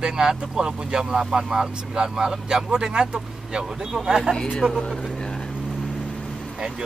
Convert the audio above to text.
Udah ngantuk walaupun jam 8 malam, 9 malam, jam gue udah ngantuk. Ya udah gue ngantuk. Tidur, ya. Enjoy.